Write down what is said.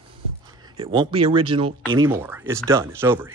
It won't be original anymore. It's done. It's over.